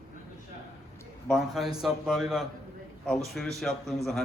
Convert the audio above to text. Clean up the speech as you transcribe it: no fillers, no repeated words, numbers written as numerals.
Banka hesaplarıyla alışveriş yaptığımızda.